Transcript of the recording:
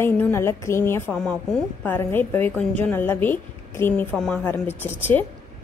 இன்னும் நல்லா க்ரீமியாக ஃபார்ம் ஆகும். பாருங்கள், இப்போவே கொஞ்சம் நல்லாவே க்ரீமி ஃபார்ம் ஆக ஆரம்பிச்சிருச்சு.